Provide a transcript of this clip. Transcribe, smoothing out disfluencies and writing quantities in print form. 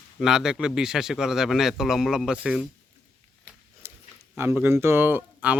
না দেখলে বিশ্বাসই করা যাবে না এত লম্বা লম্বা সিম। আমরা কিন্তু।